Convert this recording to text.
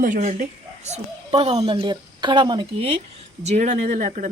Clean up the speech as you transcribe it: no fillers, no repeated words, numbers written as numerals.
చూడండి, సూపర్గా ఉందండి. ఎక్కడ మనకి జేడ్ అనేది లేకుండా.